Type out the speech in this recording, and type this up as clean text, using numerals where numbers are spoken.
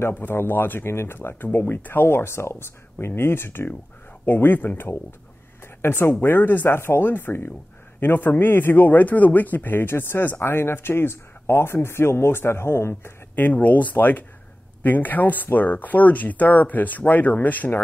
Up with our logic and intellect, what we tell ourselves we need to do, or we've been told. And so where does that fall in for you? You know, for me, if you go right through the wiki page, it says INFJs often feel most at home in roles like being a counselor, clergy, therapist, writer, missionary.